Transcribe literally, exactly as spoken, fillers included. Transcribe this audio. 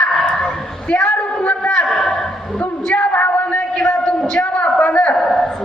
त्या रुखवतात तुमच्या भावानं किंवा तुमच्या बापानं.